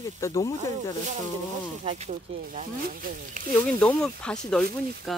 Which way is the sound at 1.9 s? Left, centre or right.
Right.